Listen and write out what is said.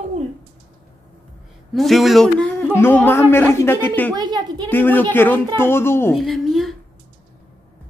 No, nada. No mames, Regina, que te bloquearon todo. Ni la mía.